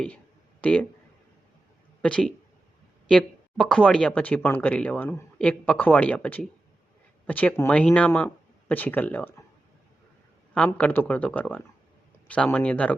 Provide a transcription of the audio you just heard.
તે પછી એક પખવાડિયા પછી પણ કરી લેવાનું, એક પખવાડિયા પછી, પછી એક મહિનામાં પછી કરી લેવાનું. આમ કરતું કરતું કરવાનું. સામાન્ય ધારો.